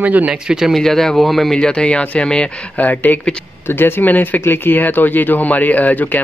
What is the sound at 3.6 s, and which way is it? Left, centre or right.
Speech, left.